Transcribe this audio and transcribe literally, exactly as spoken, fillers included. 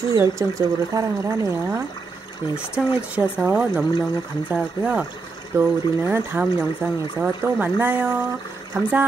열정적으로 사랑을 하네요. 네, 시청해주셔서 너무너무 감사하고요. 또 우리는 다음 영상에서 또 만나요. 감사합니다.